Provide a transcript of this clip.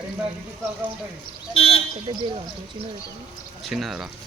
పెద్ద దీర్ఘం, చిన్నది. చిన్నరా.